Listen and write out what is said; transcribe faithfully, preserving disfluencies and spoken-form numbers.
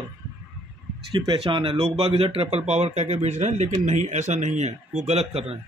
इसकी पहचान है। लोग बाग इसे ट्रिपल पावर कह के बेच रहे हैं, लेकिन नहीं, ऐसा नहीं है, वो गलत कर रहे हैं।